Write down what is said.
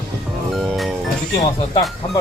오. 느낌 와서 딱 한 발.